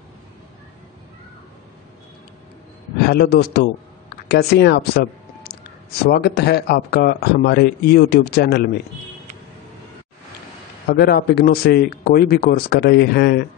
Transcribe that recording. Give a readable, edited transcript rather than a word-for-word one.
Hello दोस्तों, कैसे हैं आप सब। स्वागत है आपका हमारे YouTube channel में। अगर आप इग्नू से कोई भी कोर्स कर रहे हैं।